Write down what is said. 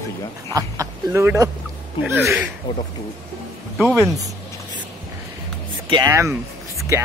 Ludo. 2 wins out of 2. 2 wins. Scam.